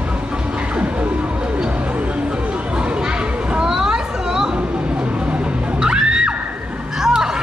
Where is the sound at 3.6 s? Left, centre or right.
Centre.